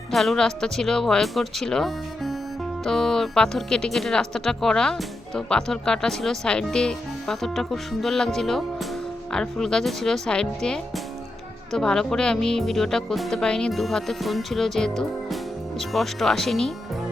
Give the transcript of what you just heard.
ঢালু রাস্তা ছিল, ভয় করছিল। তো পাথর কেটে কেটে রাস্তাটা করা, তো পাথর কাটা ছিল সাইড দিয়ে, পাথরটা খুব সুন্দর লাগছিল। আর ফুল গাছও ছিল সাইড দিয়ে। তো ভালো করে আমি ভিডিওটা করতে পারিনি, দু হাতে ফোন ছিল যেহেতু স্পষ্ট আসেনি।